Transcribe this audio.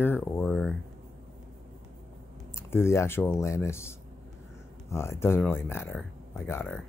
Or through the actual Alannys. It doesn't really matter. I got her.